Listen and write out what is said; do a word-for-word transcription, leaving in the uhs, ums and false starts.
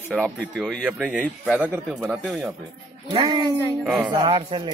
शराब पीते हो, ये अपने यहीं पैदा करते हो, बनाते हो यहाँ पे? नहीं, बाहर से।